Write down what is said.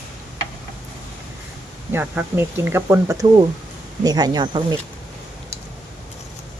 ยอดผักเม็กกินกับป่นปลาทู นี่ค่ะ ยอดผักเม็ก